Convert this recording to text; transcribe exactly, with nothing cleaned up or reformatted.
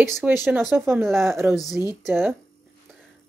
Next question also from La Rosita.